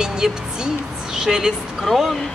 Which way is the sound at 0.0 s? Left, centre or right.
Centre.